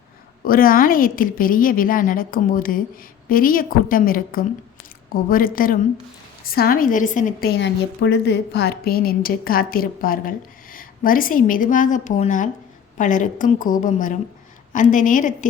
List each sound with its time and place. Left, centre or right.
0.4 s a woman's voice: left
7.6 s a woman's voice: left